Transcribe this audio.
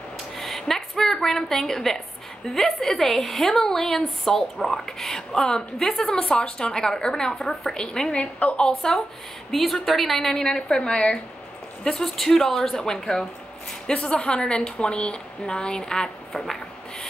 Next weird random thing, this. This is a Himalayan salt rock. This is a massage stone I got at Urban Outfitter for $8.99. Oh, also, these were $39.99 at Fred Meyer. This was $2 at Winco. This was $129 at Fred Meyer.